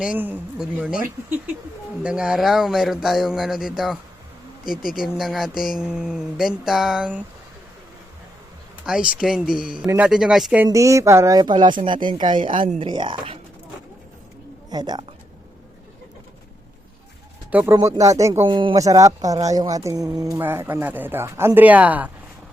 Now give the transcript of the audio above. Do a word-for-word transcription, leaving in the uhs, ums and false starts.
Good morning. Magandang araw, mayroon tayong ano dito. Titikim ng ating bentang ice candy. Kunin natin yung ice candy para ipalasa natin kay Andrea. Ito. Ito promote natin kung masarap para yung ating ma- natin ito. Andrea.